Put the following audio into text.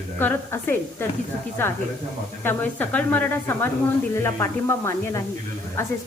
करत असेल तर ती चुकीचं आहे. त्यामुळे सकल मराठा समाज म्हणून दिलेला पाठिंबा मान्य नाही, असे.